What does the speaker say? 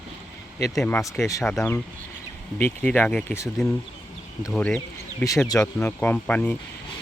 এতে মাছকে সাধারণ বিক্রির আগে কিছুদিন ধরে বিশেষ যত্ন, কম পানি।